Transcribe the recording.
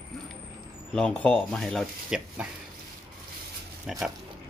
ลองข้อมาให้เราเจ็บ นะครับ